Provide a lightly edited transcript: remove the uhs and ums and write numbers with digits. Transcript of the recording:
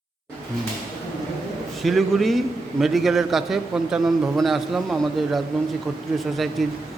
শিলিগুড়ি মেডিকেলের কাছে পঞ্চানন ভবনে আসলাম। আমাদের রাজবংশী ক্ষত্রিয় সোসাইটির।